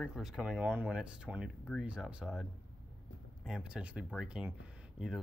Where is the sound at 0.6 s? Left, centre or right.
Right.